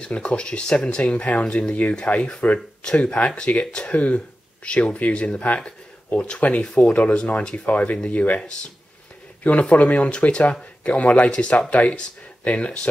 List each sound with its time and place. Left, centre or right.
0.0 s speech: left
2.8 s speech: left
9.4 s speech: left